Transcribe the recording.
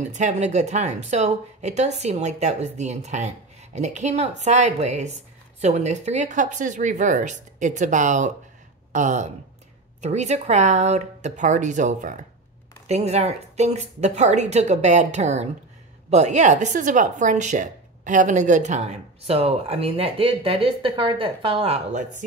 It's having a good time. So it does seem like that was the intent. And it came out sideways. So when the Three of Cups is reversed, it's about three's a crowd, the party's over. The party took a bad turn. But yeah, this is about friendship, having a good time. So, I mean, that is the card that fell out. Let's see.